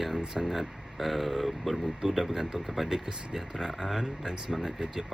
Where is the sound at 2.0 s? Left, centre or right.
Centre.